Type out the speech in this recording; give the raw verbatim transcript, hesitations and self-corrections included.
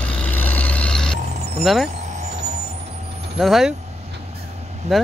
എന്താണ് എന്താണ് സായു? എന്താണ്?